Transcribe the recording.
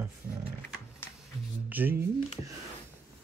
F, G.